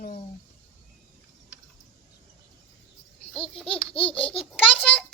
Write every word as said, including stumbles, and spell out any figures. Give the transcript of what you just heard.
कशा.